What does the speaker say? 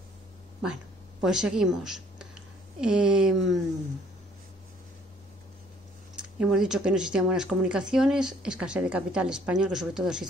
Bueno, pues seguimos. Hemos dicho que no existían buenas comunicaciones, escasez de capital español, que sobre todo se hizo.